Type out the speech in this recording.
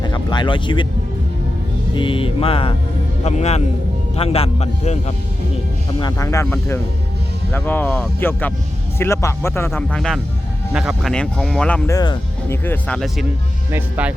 นะครับหลายร้อยชีวิต ที่มาทำงานทางด้านบันเทิงครับนี่ทำงานทางด้านบันเทิง แล้วก็เกี่ยวกับศิลปะวัฒนธรรมทางด้านนะครับแขนงของหมอลำเด้อนี่คือศาสตร์และศิลป์ในสไตล์